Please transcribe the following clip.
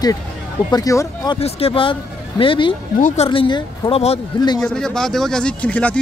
ऊपर की ओर, और फिर उसके बाद मैं भी मूव कर लेंगे, थोड़ा बहुत हिल लेंगे। उसके बाद देखो कैसी खिलखिलाती।